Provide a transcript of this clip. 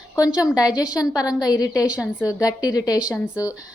కొంచెం డైజెషన్ పరంగా irritations, gut irritations.